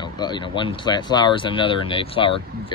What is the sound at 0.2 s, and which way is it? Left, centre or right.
Speech, centre.